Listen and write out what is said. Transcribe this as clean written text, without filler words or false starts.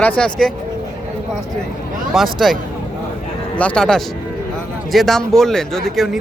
আছে আজকে 5টায় লাস্ট 28। যে দাম বললেন, যদি কেউ।